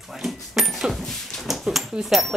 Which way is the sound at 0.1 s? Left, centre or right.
Centre.